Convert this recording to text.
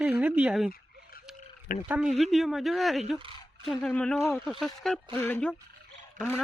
નદી આવી અને તમે વિડીયોમાં જોયા રહેજો. ચેનલમાં ન હો તો સબસ્ક્રાઈબ કરી લેજો. હમણાં.